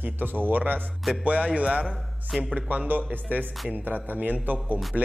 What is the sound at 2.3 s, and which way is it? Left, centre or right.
Speech, centre.